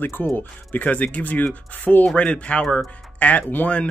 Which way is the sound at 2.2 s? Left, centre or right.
Left.